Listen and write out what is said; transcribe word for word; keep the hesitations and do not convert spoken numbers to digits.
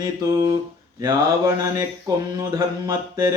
രാവണനെ കൊന്നു ധർമ്മത്തെ.